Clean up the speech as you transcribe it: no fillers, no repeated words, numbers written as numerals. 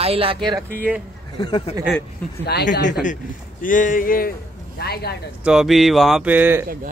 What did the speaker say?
ला के रखी है। ये तो अभी वहाँ पे।